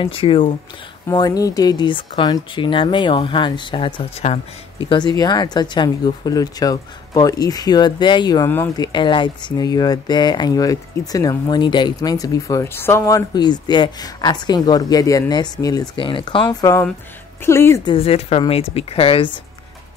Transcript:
Country o, money dey this country. Na may your hand sha touch am, because if your hand touch am, you go follow chop. But if you're there, you're among the elites, you know, you're there and you're eating the money that is meant to be for someone who is there asking God where their next meal is going to come from. Please desist from it, because